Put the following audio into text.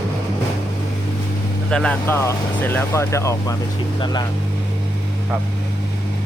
ด้านล่างก็เสร็จแล้วก็จะออกมาเป็นชิ้นด้านล่าง ครับ